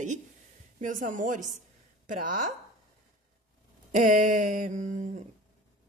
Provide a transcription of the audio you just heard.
Aí, meus amores, pra